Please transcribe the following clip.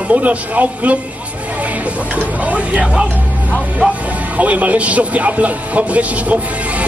Motorschraubclub. Hau ihr mal richtig auf die Ablage, komm richtig drauf.